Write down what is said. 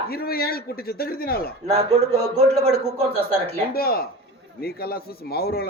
20 ఏళ్ళు కుట్టించు దగ్గర తినాల. నా కొడుకు గోట్లో పడి కుక్కొని వస్తారు అట్లే. ఉండు, నీకల్లా చూసి మా ఊరు.